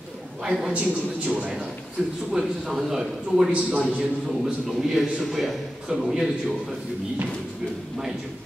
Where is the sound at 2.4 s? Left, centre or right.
Centre.